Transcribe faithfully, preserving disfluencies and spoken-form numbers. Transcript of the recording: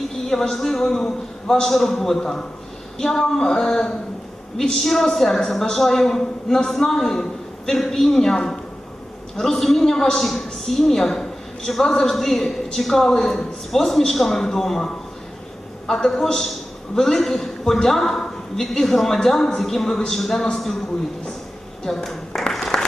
Є важливою ваша робота. Я вам е, від щирого серця бажаю наснаги, терпіння, розуміння в ваших сім'ях, щоб вас завжди чекали з посмішками вдома, а також великих подяк від тих громадян, з якими ви щоденно спілкуєтесь. Дякую.